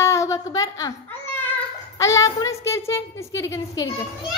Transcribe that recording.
അല്ലാഹു അക്ബർ. ആ അല്ലാഹു നിസ്കരിച്ചേ, നിസ്കരിക്ക് നിസ്കരിക്ക്.